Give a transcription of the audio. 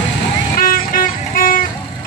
(no speech)